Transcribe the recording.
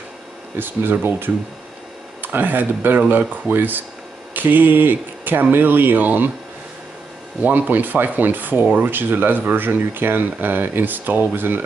It's miserable too. I had better luck with K-Kameleon 1.5.4, which is the last version you can install with an